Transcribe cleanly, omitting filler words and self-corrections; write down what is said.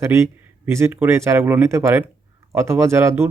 visit করে এই চারাগুলো নিতে পারেন, অথবা যারা দূর